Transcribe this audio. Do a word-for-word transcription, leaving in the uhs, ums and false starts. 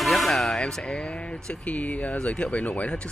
Thứ nhất là em sẽ trước khi giới thiệu về nội ngoại thất chiếc.